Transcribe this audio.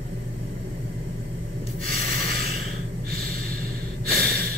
(no speech)